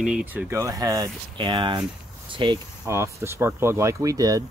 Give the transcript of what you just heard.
We need to go ahead and take off the spark plug like we did.